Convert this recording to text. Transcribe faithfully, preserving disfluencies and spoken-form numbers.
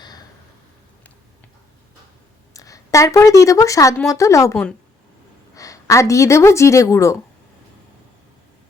তারপরে দিয়ে দেবো স্বাদ মতো লবণ আর দিয়ে দেবো জিরে গুঁড়ো।